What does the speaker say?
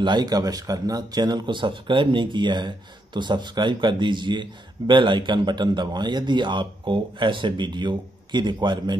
Like अवश्य करना। Channel को सब्सक्राइब नहीं किया है तो सब्सक्राइब कर दीजिए, bell icon button दबाएं यदि आपको ऐसे वीडियो की रिक्वायरमेंट।